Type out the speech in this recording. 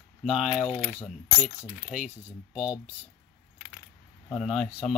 Nails and bits and pieces and bobs. I don't know, some